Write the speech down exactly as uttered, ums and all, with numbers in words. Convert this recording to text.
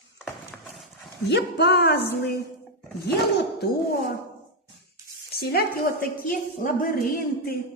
Є пазли, є лото, всілякі отакі лабіринти.